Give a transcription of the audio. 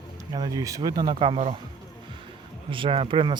Я надіюсь, видно на камеру. Вже при